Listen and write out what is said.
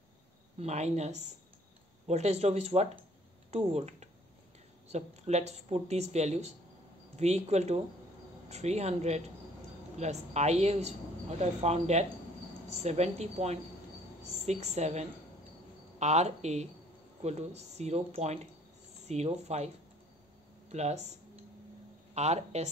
Minus voltage drop is what? 2 volt. So let's put these values. V equal to 300 plus IA is what I found that 70.67, RA equal to 0.05 plus RS.